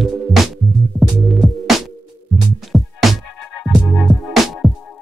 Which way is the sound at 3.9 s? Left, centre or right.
Centre.